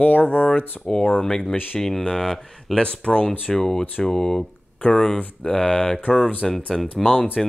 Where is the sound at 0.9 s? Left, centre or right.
Centre.